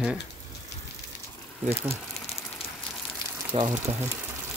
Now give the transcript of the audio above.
हैं, देखो क्या होता है।